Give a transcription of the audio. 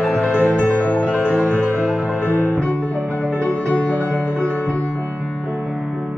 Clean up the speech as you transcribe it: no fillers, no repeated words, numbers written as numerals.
(no speech)